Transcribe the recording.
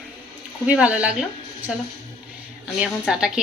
খুবই ভালো লাগলো। চলো আমি এখন চাটা খেয়ে।